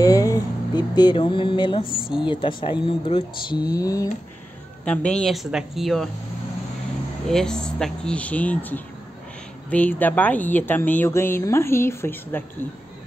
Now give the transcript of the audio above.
É peperômia melancia, tá saindo um brotinho. Também essa daqui, ó. Essa daqui, gente, veio da Bahia também. Eu ganhei numa rifa isso daqui.